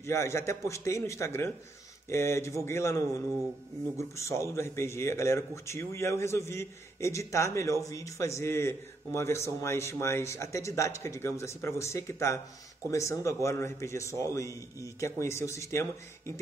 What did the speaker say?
Já até postei no Instagram, divulguei lá no grupo solo do RPG, a galera curtiu e aí eu resolvi editar melhor o vídeo, fazer uma versão mais até didática, digamos assim, para você que está começando agora no RPG solo e quer conhecer o sistema,